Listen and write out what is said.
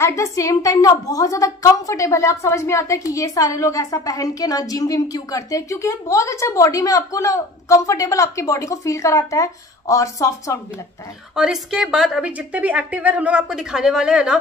At the same time ना बहुत ज्यादा कंफर्टेबल है। आप समझ में आता है कि ये सारे लोग ऐसा पहन के ना जिम विम क्यों करते हैं, क्योंकि बहुत अच्छा बॉडी में आपको ना कंफर्टेबल आपकी बॉडी को फील कराता है और सॉफ्ट सॉफ्ट भी लगता है। और इसके बाद अभी जितने भी एक्टिव वेयर हम लोग आपको दिखाने वाले हैं ना,